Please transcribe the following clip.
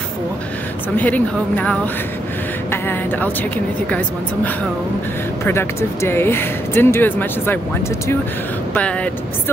4. So I'm heading home now, and I'll check in with you guys once I'm home. Productive day. Didn't do as much as I wanted to, but still.